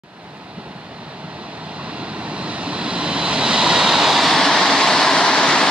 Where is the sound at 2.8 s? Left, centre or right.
Right; by 4.2 s centre.